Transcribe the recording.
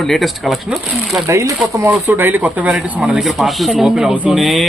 Latest collection ఇలా daily కొత్త models, daily కొత్త వెరైటీస్ మన దగ్గర పార్సల్స్ ఓపెన్ అవుతూనే.